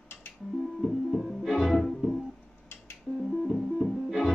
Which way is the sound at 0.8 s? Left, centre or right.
Centre.